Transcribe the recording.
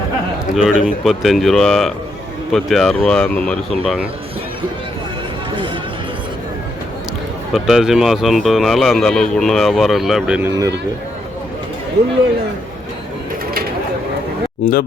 ஜோடி 35 ரூபா, 36 ரூபா அந்த மாதிரி சொல்கிறாங்க. புரட்டாசி மாதன்றதுனால அந்த அளவுக்கு ஒன்றும் வியாபாரம் இல்லை, அப்படியே நின்று இருக்குது. இந்த.